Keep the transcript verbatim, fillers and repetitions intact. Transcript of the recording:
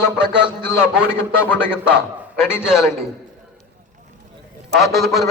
ప్రకాశం జిల్లా బోడిగిత్త బుడ్డగిత్త రెడీ చేయాలండి. ఆ తదుపరి.